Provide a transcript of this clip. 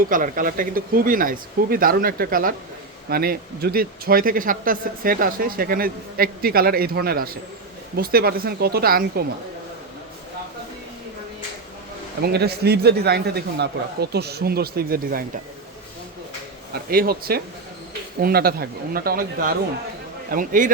কালারটা কিন্তু খুবই নাইস, খুবই দারুণ একটা কালার। মানে যদি 6 থেকে 7টা সেট আসে, সেখানে একটি কালার এই ধরনের আসে, বুঝতে পারতেছেন কতটা আনকমন। এবং এটা স্লিভসের ডিজাইনটা দেখুন না পুরো, কত সুন্দর স্লিভসের ডিজাইনটা। আর এই হচ্ছে ওড়নাটা থাকবে, ওড়নাটা অনেক দারুণ। এবং এই